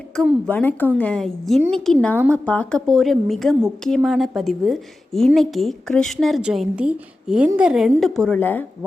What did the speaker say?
வணக்கங்க. இன்னைக்கு நாம் பார்க்க போகிற மிக முக்கியமான பதிவு, இன்னைக்கு கிருஷ்ணர் ஜெயந்தி. இந்த ரெண்டு பொருளை